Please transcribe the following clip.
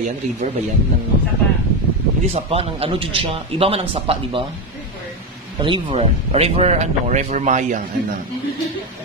Yan? River ba yan? Ng, Sapa. Hindi sapa, ng ano jud siya. Iba man ang sapa, di ba? River. River. River ano, River Maya, ano.